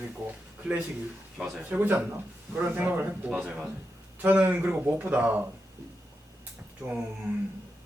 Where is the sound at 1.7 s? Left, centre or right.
Right.